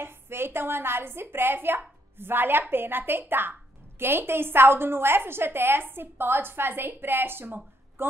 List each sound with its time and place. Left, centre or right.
0.0 s a woman's voice: right